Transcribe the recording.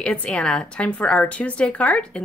It's Anna. Time for our Tuesday card, and